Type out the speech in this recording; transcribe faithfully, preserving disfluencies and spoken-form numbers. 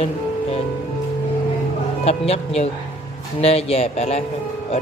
Thấp nhất như Na Già Bà La ở.